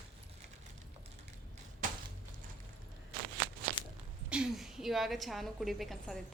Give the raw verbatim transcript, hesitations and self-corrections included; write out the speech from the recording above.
ಇವಾಗ ಚಾನು ಕುಡಿಬೇಕು ಅನ್ಸತೈತಿ.